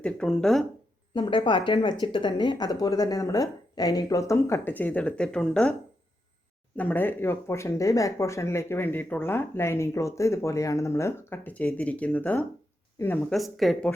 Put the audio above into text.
എടുത്തിട്ടുണ്ട്. നമ്മുടെ പാറ്റേൺ വച്ചിട്ട് തന്നെ അതുപോലെ തന്നെ നമ്മൾ ലൈനിങ് ക്ലോത്തും കട്ട് ചെയ്തെടുത്തിട്ടുണ്ട്. നമ്മുടെ യോക്ക് പോർഷന്റെ ബാക്ക് പോർഷനിലേക്ക് വേണ്ടിയിട്ടുള്ള ലൈനിങ് ക്ലോത്ത് ഇതുപോലെയാണ് നമ്മൾ കട്ട് ചെയ്തിരിക്കുന്നത്. ഇനി നമുക്ക് സ്കേർട്ട് പോർഷൻ.